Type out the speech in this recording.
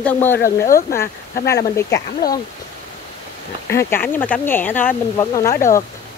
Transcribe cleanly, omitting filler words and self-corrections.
Cơn mưa rừng này ướt mà hôm nay là mình bị cảm luôn. Cảm nhưng mà cảm nhẹ thôi, mình vẫn còn nói được.